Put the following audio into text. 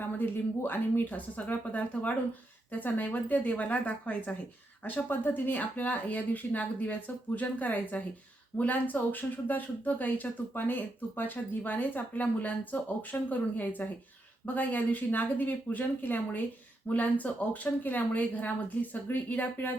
त्यामध्ये लिंबू आणि मीठ असा सगळा पदार्थ वाढून त्याचा नैवेद्य देवाला दाखवायचा आहे. अशा पद्धतीने आपल्याला या दिवशी नागदिव्याचं पूजन करायचं आहे. मुलांचं औक्षणसुद्धा शुद्ध गाईच्या तुपाच्या दिवानेच आपल्याला मुलांचं औक्षण करून घ्यायचं आहे. बघा, या दिवशी नागदिवे पूजन केल्यामुळे, मुलांचं औक्षण केल्यामुळे घरामधली सगळी इडापिडा.